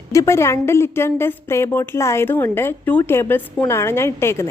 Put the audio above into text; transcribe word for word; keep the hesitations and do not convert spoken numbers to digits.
ഇതിപ്പോൾ രണ്ട് ലിറ്ററിന്റെ സ്പ്രേ ബോട്ടിൽ ആയതുകൊണ്ട് to table spoon ആണ് ഞാൻ ഇട്ടേക്കുന്നത്.